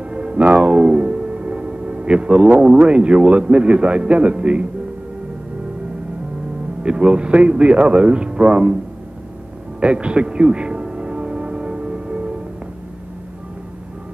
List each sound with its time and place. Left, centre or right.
0.1 s music: right
2.9 s speech: right
6.8 s speech: right
9.8 s music: right